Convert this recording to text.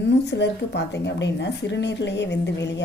இன்னும் சிலருக்கு பார்த்தீங்க அப்படின்னா சிறுநீர்லேயே விந்து வெளியே.